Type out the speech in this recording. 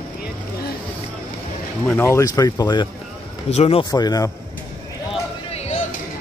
I mean, all these people here. Is there enough for you now?